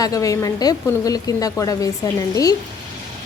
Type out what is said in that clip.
వేయమంటే పునుగుల కింద కూడా వేసానండి.